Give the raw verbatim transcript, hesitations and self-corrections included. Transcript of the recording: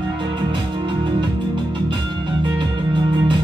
(no speech)